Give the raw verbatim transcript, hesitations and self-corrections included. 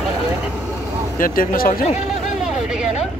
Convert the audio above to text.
त्यहाँ टेक्न सक्छौ?